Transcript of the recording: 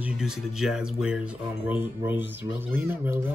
You do see the Jazwares, Rosalina.